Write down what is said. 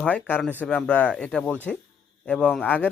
হয়, কারণ হিসেবে আমরা এটা বলছি। এবং আগের